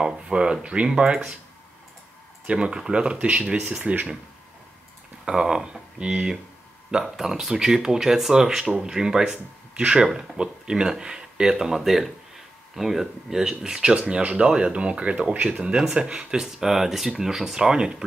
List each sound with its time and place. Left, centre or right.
0.0 s speech: right
2.4 s speech: right
5.2 s speech: centre
13.9 s speech: right